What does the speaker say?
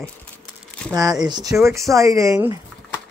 That is too exciting.